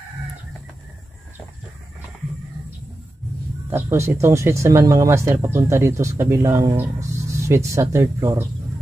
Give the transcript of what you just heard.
Tapos itong switch naman mga master papunta dito sa kabilang switch sa third floor.